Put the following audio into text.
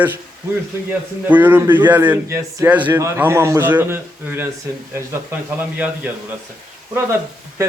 Buyursun gelsinler. Buyurun bir Görsün, gelin, gezsin, gezin tarihi hamamımızı. Ecdadını öğrensin. Ecdattan kalan bir yadigar burası. Burada.